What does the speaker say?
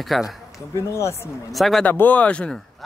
Cara. Combinou lá acima, né? Será que vai dar boa, Júnior?